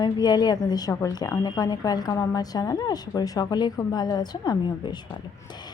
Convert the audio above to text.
আমি পিয়ালি, আপনাদের সকলকে অনেক অনেক welcome আমার চ্যানেলে। আশা করি সকলেই খুব ভালো আছেন, আমিও বেশ ভালো।